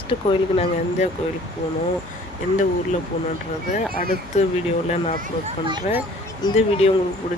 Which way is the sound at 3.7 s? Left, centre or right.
Left.